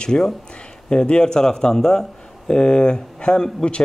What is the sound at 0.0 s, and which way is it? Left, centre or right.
Speech, centre.